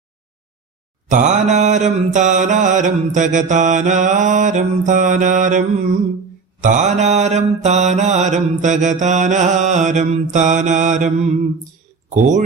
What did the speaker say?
താനാരം താനാരം തക താനാരം താനാരം താനാരം താനാരം തക താനാരം താനാരം. കോഴി.